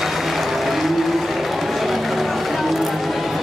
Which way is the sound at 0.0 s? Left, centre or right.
Centre.